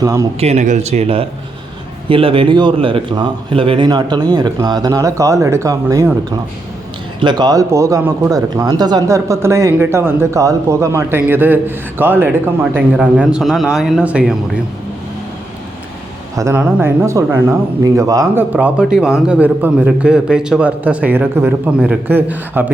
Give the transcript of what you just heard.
முக்கிய நிகழ்ச்சியில், இல்லை வெளியூரில் இருக்கலாம், இல்லை வெளிநாட்டிலையும் இருக்கலாம். அதனால் கால் எடுக்காமலேயும் இருக்கலாம், இல்லை கால் போகாமல் கூட இருக்கலாம். அந்த சந்தர்ப்பத்தில் எங்கிட்ட வந்து கால் போக மாட்டேங்குது, கால் எடுக்க மாட்டேங்கிறாங்கன்னு சொன்னால் நான் என்ன செய்ய முடியும்? அதனால் நான் என்ன சொல்கிறேன்னா, நீங்கள் வாங்க, ப்ராப்பர்ட்டி வாங்க விருப்பம் இருக்குது, பேச்சுவார்த்தை செய்கிறதுக்கு விருப்பம் இருக்குது. அப்படி.